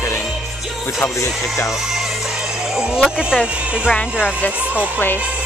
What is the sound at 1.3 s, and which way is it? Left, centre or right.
Speech, centre.